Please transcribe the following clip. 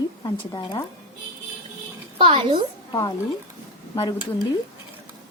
పంచదార, పాలు. పాలు మరుగుతుంది.